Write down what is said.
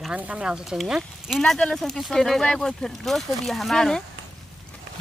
धान का में आओ चलिए। ई ना चले सब कि संधुआ एगो फिर दोस्त भी हमारो।